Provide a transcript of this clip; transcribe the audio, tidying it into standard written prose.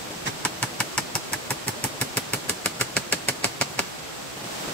(no speech)